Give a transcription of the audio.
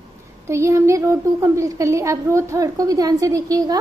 तो ये हमने रो 2 कंप्लीट कर ली। अब रो थर्ड को भी ध्यान से देखिएगा।